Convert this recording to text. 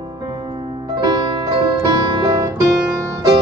(no speech)